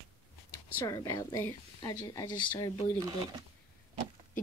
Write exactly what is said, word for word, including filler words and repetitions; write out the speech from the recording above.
Sorry about that. I just I just started bleeding, but.